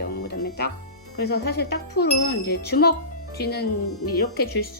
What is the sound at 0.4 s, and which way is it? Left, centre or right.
Music, left.